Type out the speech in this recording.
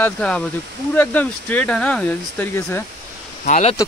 हालत खराब होती है, पूरा एकदम स्ट्रेट है ना इस तरीके से हालत तो।